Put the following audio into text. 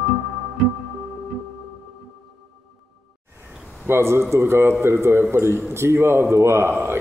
まあずっと伺ってると、やっぱりキーワードは。